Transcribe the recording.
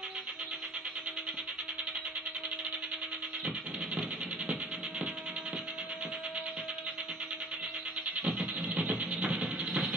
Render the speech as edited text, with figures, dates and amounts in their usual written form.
(no speech)